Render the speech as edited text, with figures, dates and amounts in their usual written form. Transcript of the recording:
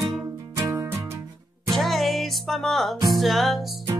Chased by monsters.